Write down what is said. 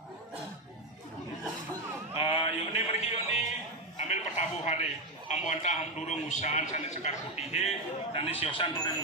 Yuk nih mriki, yuk nih, ambil petabuhané. Ampun tah durung usan sané sekar putihé, sané siosan durung.